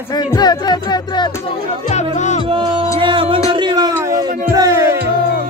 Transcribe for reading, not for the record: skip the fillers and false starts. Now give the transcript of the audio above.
En 3, 3, 3, 3, 2, 1, yeah, mano arriba. En 3.